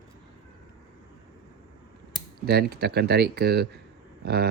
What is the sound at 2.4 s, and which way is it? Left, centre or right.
Speech, right.